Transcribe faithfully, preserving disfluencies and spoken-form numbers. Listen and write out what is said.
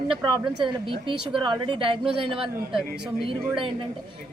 చిన్న ప్రాబ్లమ్స్ ఏదైనా BP, sugar already diagnose అయిన వాళ్ళు ఉంటారు. సో మీరు కూడా ఏంటంటే.